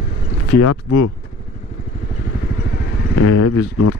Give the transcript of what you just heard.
Fiyat bu. Biz North